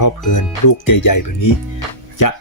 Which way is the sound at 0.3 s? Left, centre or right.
Left.